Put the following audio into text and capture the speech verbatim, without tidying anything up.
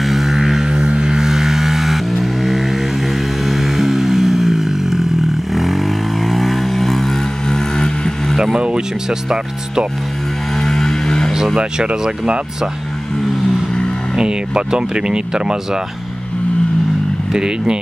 Да мы учимся старт-стоп. Задача разогнаться и потом применить тормоза. Передние.